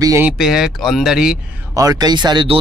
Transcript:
भी यहीं पे है अंदर ही, और कई सारे दो।